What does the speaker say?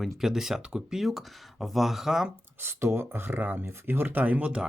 50 копійок, вага 100 грамів. І гортаємо далі.